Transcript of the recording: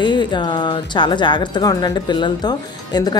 చాలా జాగ్రత్తగా ఉండండి పిల్లలతో, ఎందుకంటే.